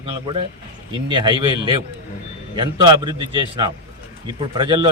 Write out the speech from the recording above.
కూడా ఇన్ని హైవేలు లేవు. ఎంతో అభివృద్ధి చేసినాం. ఇప్పుడు ప్రజల్లో.